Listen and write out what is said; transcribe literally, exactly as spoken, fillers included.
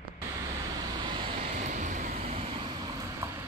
(no speech)